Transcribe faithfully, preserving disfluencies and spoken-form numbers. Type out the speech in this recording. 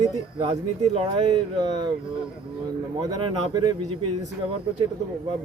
রাজনীতি লড়াইয়ের আহ, ময়দানে না পেরে বিজেপি এজেন্সি ব্যবহার করছে, এটা তো।